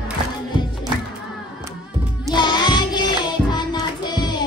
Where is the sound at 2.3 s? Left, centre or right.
Centre.